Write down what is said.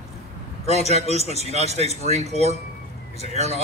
Colonel Jack Lousma is the United States Marine Corps. He's an